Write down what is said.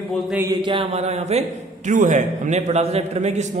बोलते हैं ये क्या है हमारा यहाँ पे ट्रू है। हमने पढ़ा था चैप्टर में कि स्मॉल।